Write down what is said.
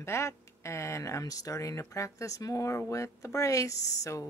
Back, and I'm starting to practice more with the brace, so